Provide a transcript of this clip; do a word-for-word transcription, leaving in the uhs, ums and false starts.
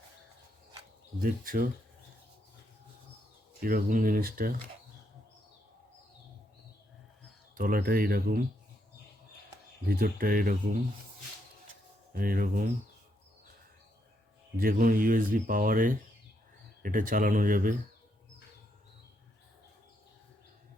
দেখছো কীরকম জিনিসটা, তলাটা এরকম, ভিতরটা এরকম এরকম। যে কোনো ইউএসবি পাওয়ারে এটা চালানো যাবে।